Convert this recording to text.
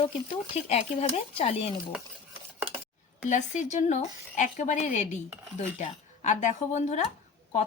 কিন্তু ঠিক একইভাবে চালিয়ে নেব। লাস্সির জন্য একেবারে রেডি দইটা। আর দেখো বন্ধুরা, কত